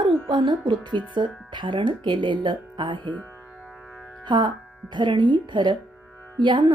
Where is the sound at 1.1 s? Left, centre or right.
Right.